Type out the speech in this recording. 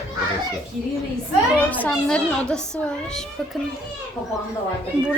Odası. Piri Reis'in Korsanların odası var. Bakın. Papağanı da var tabii.